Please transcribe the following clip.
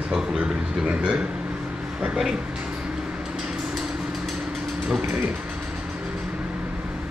Hopefully everybody's doing good. Right, buddy? Okay.